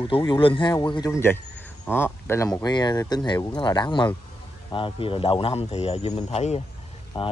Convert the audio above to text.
Tú Vũ Linh ha quý cô chú anh chị. Đó, đây là một cái tín hiệu cũng rất là đáng mừng. Khi là đầu năm thì Duy Minh thấy.